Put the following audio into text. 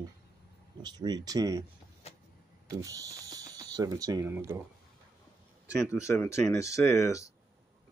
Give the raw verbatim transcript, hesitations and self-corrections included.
Let's read ten through seventeen. I'm gonna go ten through seventeen. It says,